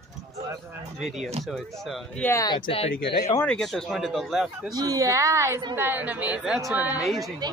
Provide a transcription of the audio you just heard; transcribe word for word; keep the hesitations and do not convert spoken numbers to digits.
Video, so it's uh, Yeah, that's a pretty good. I, I want to get this one to the left. This is Yeah, isn't that an amazing That's an one? amazing one.